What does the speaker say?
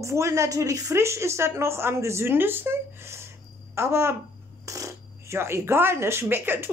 Obwohl natürlich frisch ist das noch am gesündesten, aber pff, ja, egal, ne, schmecken.